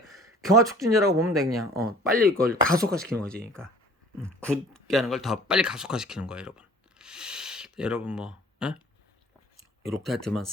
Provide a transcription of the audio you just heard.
경화촉진제라고 보면 돼, 그냥. 빨리 이걸 가속화시키는 거지. 그러니까 굳게 하는 걸 더 빨리 가속화시키는 거예요, 여러분. 여러분 뭐, 에? 록타이트만.